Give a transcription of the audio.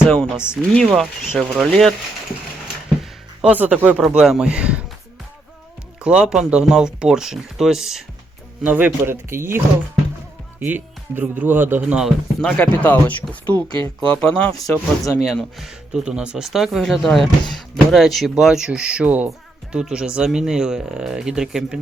Це у нас Ніва, Chevrolet. Ось за такою проблемою. Клапан догнав поршень. Хтось на випередки їхав і друг друга догнали. На капіталочку. Втулки, клапана, все під заміну. Тут у нас ось так виглядає. До речі, бачу, що тут уже замінили гідрокомпенсатор.